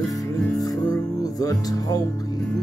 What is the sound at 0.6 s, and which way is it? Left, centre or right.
Music, centre.